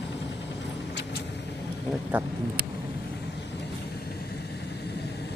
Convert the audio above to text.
ไม่กัดจริง